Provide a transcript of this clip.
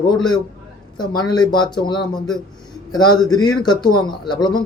ரோட்டில் மனநிலை பாதிச்சவங்களாம் நம்ம வந்து ஏதாவது திடீர்னு கத்துவாங்க, லபலபன்னு.